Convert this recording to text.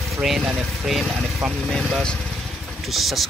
Friend and a friend and a family members to subscribe.